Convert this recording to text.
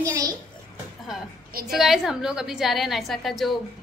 नहीं। हाँ, तो गाइस हम लोग अभी जा रहे हैं नाइसा का जो।